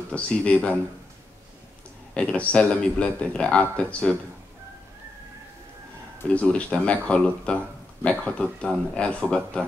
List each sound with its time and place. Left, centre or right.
0.1 s a man's voice: centre
2.1 s a man's voice: centre
6.3 s a man's voice: centre